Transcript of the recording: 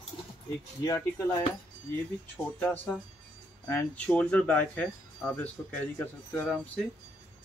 एक ये आर्टिकल आया है, ये भी छोटा सा and shoulder bag है, आप इसको कैरी कर सकते हो आराम से।